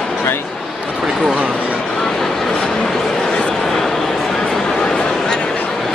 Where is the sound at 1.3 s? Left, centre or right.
Right.